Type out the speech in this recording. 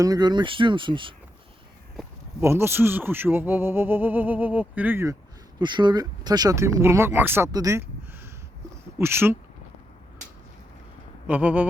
Görmek istiyor musunuz? Bak nasıl hızlı koşuyor. Bak bak bak bak bak bak bak bak bak biri gibi. Dur şuna bir taş atayım. Vurmak maksatlı değil. Uçsun. Bak bak bak.